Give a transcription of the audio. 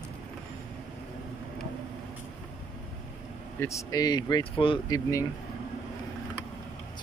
It's a grateful evening.